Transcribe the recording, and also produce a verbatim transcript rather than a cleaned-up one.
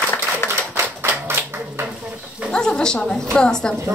No zapraszamy. Kto następny?